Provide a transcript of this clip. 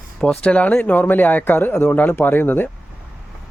പോസ്റ്റലാണ് normally അയക്കാറ്, അതുകൊണ്ടാണ് പറയുന്നത്.